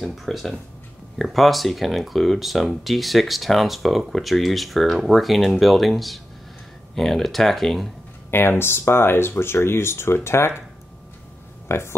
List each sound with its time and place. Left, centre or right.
0.0 s speech: centre
8.3 s speech: left
11.6 s a sound: left